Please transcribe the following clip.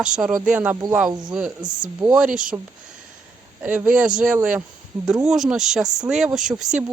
Ваша родина була в зборі, щоб ви жили дружно, щасливо, щоб всі були.